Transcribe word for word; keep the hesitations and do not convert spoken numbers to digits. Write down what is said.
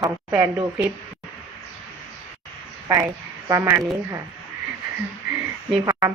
ของแฟนดูคลิป ไปประมาณนี้ค่ะ มีความ